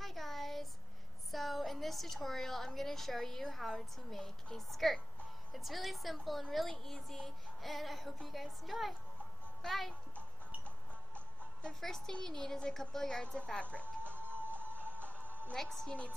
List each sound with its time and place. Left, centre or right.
0.0 s a sound: centre
1.3 s a woman's voice: centre
11.8 s a woman's voice: centre
13.4 s speech: left
14.0 s music: right
15.0 s music: left
15.5 s a woman's voice: centre